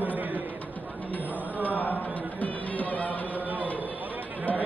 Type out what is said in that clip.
ఈ హంసవాహనం.